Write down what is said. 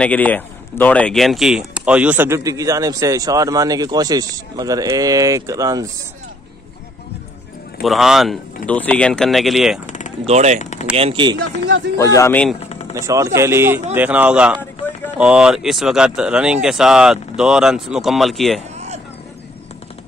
के लिए दौड़े, गेंद की और यूसुफ डिप्टी की जानिब से शॉट मारने की कोशिश, मगर एक रन। बुरहान दूसरी गेंद करने के लिए दौड़े, गेंद की और यामीन ने शॉट खेली, देखना होगा। और इस वक्त रनिंग के साथ 2 रन मुकम्मल किए।